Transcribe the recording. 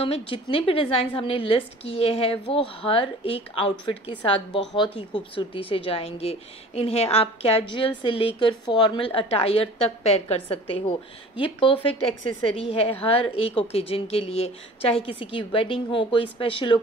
में जितने भी डिज़ाइंस हमने लिस्ट किए हैं वो हर एक आउटफिट के साथ बहुत ही खूबसूरती से जाएंगे। इन्हें आप कैजुअल से लेकर फॉर्मल अटायर तक पेयर कर सकते हो। ये परफेक्ट एक्सेसरी है हर एक ओकेजन के लिए, चाहे किसी की वेडिंग हो, कोई स्पेशल।